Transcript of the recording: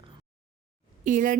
இளநீர்.